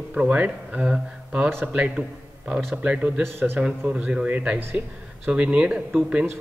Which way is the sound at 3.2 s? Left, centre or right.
Right.